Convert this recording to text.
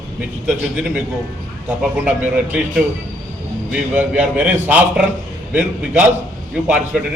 మీ చిత్తశుద్ధిని మీకు తప్పకుండా మీరు at least we are very soft మీరు because you participated.